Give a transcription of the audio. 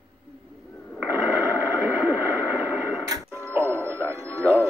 Oh, the